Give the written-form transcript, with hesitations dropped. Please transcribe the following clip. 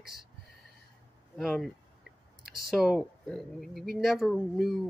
So we never knew.